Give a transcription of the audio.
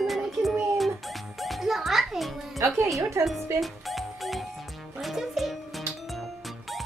I can win. No, I can win. Okay, your turn to spin. 1, 2, 3.